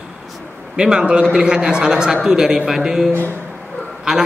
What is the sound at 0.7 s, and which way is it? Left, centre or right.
A man's voice, centre.